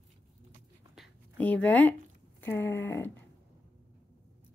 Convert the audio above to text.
Leave it. Good.